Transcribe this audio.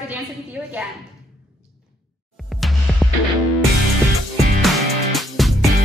Dancing with you again.